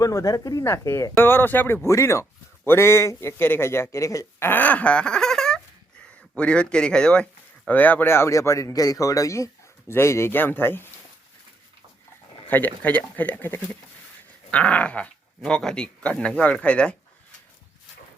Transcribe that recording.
વધારે કરી નાખે. હવે વારો છે આપણી ભૂરીનો. ભૂરી, એક કેરી ખાઈ જા, કેરી ખાઈ જા. આહા, ભૂરી હોય તો કેરી ખાઈ જાય. હવે આપણે આવડિયા પાડીને કેરી ખવડાવીએ. જઈ જઈ કેમ થાય? ખાઈ જા, ખાઈ જા, ખાઈ જા, ખાઈ જા, ખાઈ જા. આહા, નો ખાધી, કાઢ નાખ્યો. આગળ ખાઈ જાય.